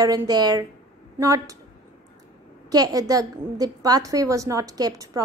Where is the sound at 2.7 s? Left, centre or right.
Centre.